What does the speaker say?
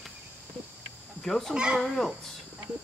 Go somewhere else.